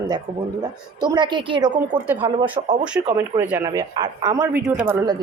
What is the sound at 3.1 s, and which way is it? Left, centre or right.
Speech, centre.